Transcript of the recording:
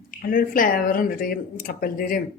നല്ലൊരു ഫ്ലേവർ ഉണ്ട് ഈ കപ്പലണ്ടിയുടെയും.